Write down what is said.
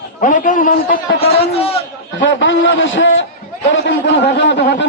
অনেকেই মন্তব্য করেন যে বাংলাদেশে এরকম কোনো ঘটনা তো ঘটে।